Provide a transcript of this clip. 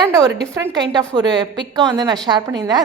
ஒரு different kind of ஒரு பிக்கை வந்து நான் ஷேர் பண்ணியிருந்தேன்.